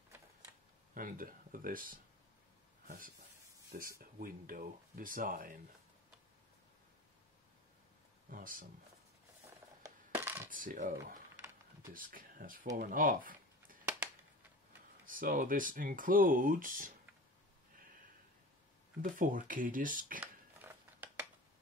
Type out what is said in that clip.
And this has this window design. Awesome. Let's see, oh, disc has fallen off. So this includes the 4K disc.